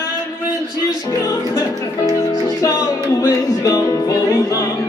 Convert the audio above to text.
And when she's gone, she's always gone for long.